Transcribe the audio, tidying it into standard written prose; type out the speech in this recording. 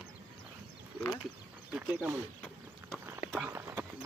Cuci kamu.